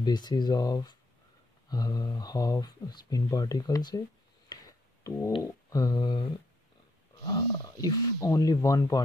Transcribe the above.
Basis of half spin particle से। तो if only one.